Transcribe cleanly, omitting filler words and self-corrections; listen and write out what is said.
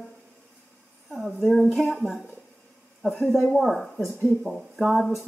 encampment, of who they were as a people. God was